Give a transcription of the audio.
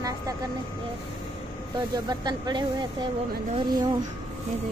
नाश्ता करने के लिए। तो जो बर्तन पड़े हुए थे वो मैं धो रही हूँ।